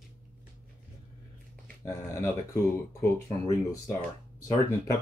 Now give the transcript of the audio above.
Another cool quote from Ringo Starr. Sgt.